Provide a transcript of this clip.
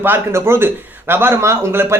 பார்க்கின்ற பொழுது நபாருமா உங்களை.